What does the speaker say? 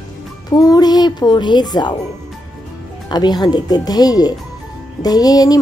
पुढे पुढे जाओ। अब यहाँ देखते ध्येय, ध्येय यानी।